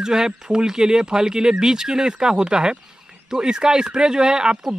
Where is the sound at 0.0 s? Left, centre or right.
Right.